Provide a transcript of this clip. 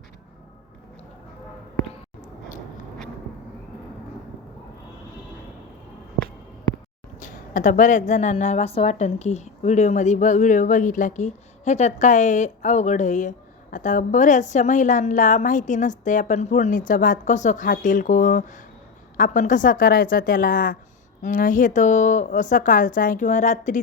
आता बऱ्याच जणांना असं वाटेल की व्हिडिओ बघितला की ह्याच्यात काय अवघड आहे. आता बऱ्याचशा महिलांना माहिती नसते आपण फोडणीचा भात कसं खातील, आपण कसा करायचा त्याला, हे तो सकाळचा आहे किंवा रात्री.